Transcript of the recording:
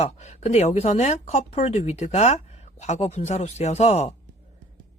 근데 여기서는 coupled with가 과거 분사로 쓰여서.